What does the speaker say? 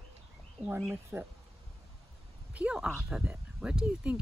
One with the peel off of it. What do you think